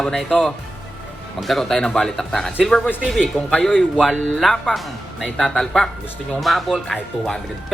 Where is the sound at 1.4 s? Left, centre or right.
Centre.